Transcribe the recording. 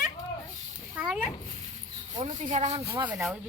কোনো তিশার এখন ঘুমাবে না ওই।